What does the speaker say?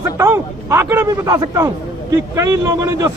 सकता हूँ, आंकड़े भी बता सकता हूँ कि कई लोगों ने जो।